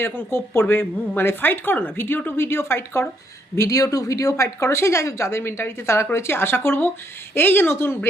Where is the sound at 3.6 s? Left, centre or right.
Left.